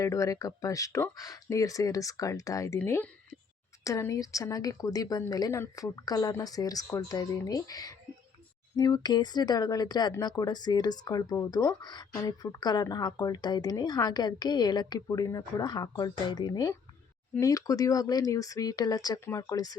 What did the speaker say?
2.5 ಕಪ್ಪಷ್ಟು ನೀರು ಸೇರಿಸ್ಕೊಳ್ತಾ ಇದ್ದೀನಿ. ಈ ಥರ ನೀರು ಚೆನ್ನಾಗಿ ಕುದಿ ಬಂದಮೇಲೆ ನಾನು ಫುಡ್ ಕಲರ್ನ ಸೇರಿಸ್ಕೊಳ್ತಾ ಇದ್ದೀನಿ. ನೀವು ಕೇಸರಿ ದಳಗಳಿದ್ದರೆ ಅದನ್ನ ಕೂಡ ಸೇರಿಸ್ಕೊಳ್ಬೋದು. ನಾನು ಫುಡ್ ಕಲರ್ನ ಹಾಕ್ಕೊಳ್ತಾ ಇದ್ದೀನಿ. ಹಾಗೆ ಅದಕ್ಕೆ ಏಲಕ್ಕಿ ಪುಡಿನ ಕೂಡ ಹಾಕ್ಕೊಳ್ತಾ ಇದ್ದೀನಿ. ನೀರು ಕುದಿಯುವಾಗಲೇ ನೀವು ಸ್ವೀಟೆಲ್ಲ ಚೆಕ್ ಮಾಡ್ಕೊಳ್ಳಿ.